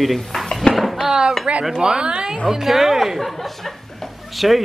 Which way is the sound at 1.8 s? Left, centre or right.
Right.